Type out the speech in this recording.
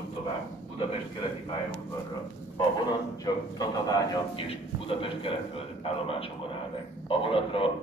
Tovább Budapest keleti pályaudvarra. A vonat csak Tatabánya és Budapest Kelenföld állomásokon áll meg. A vonatra.